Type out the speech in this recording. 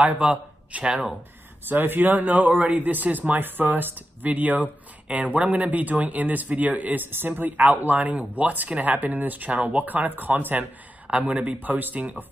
Channel. So if you don't know already, this is my first video, and what I'm going to be doing in this video is simply outlining what's going to happen in this channel, what kind of content I'm going to be posting.